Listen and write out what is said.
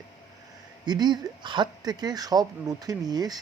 ইডির হাত থেকে সব নথি নিয়ে।